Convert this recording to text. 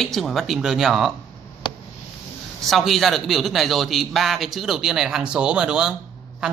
Chứ không phải bắt tìm R nhỏ. Sau khi ra được cái biểu thức này rồi thì ba cái chữ đầu tiên này là hằng số mà đúng không? Hằng.